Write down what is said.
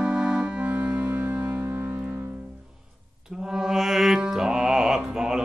Deit Dag.